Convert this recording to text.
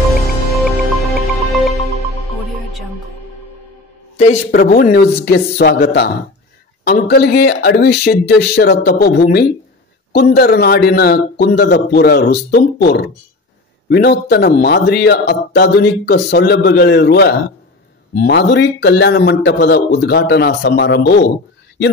Audio Jungle. Tej ಪ್ರಭು ನ್ಯೂಸ್ಗೆ ಸ್ವಾಗತ. ಅಂಕಲ್ಗೆ ಅಡವಿ ಸಿದ್ದೇಶ್ವರ ತಪೋಭೂಮಿ, ಕುಂದರನಾಡಿನ ಕುಂದದಪುರ ರುಸ್ತುಂಪುರ್ ವಿನೂತನ ಮಾದರಿಯ ಅತ್ಯಾಧುನಿಕ ಸೌಲಭ್ಯಗಳಿರುವ ಮಾಧುರಿ ಕಲ್ಯಾಣ ಮಂಟಪದ ಉದ್ಘಾಟನಾ ಸಮಾರಂಭವು.